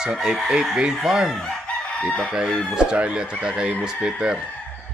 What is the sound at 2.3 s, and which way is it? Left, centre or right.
Speech, centre.